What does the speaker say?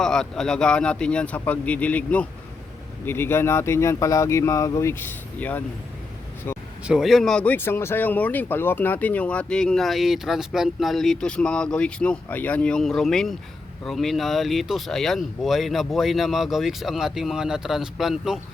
At alagaan natin yan sa pagdidilig, no. Diligan natin yan palagi, mga gawiks. Yan. So ayun mga gawiks, ang masayang morning. Follow up natin yung ating na-transplant na litos, mga gawiks, no. Ayan yung romaine na litos. Ayan, buhay na buhay na, mga gawiks, ang ating mga na-transplant, no.